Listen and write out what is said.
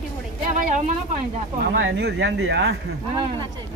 ए भाई, हम ना कहीं जा। मामा एनियो ध्यान दिया। हाँ।